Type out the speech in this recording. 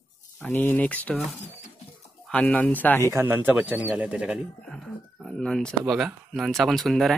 आणि नेक्स्ट हा ननचा आहे. एक हा ननचा बच्चा निघाला त्याच्या खाली. ननचा बघा, ननचा पण सुंदर आहे.